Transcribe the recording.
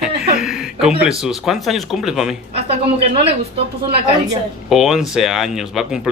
Cumple sus... ¿Cuántos años cumples, mami? Hasta como que no le gustó, puso una carilla. 11 años, va a cumplir.